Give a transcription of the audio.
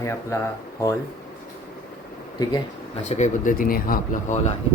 आहे आपला हॉल. ठीक आहे, अशा काही पद्धतीने हा आपला हॉल आहे.